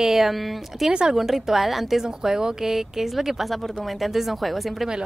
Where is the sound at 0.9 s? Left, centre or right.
Centre.